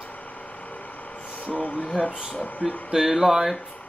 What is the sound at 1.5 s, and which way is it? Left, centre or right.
Speech, left.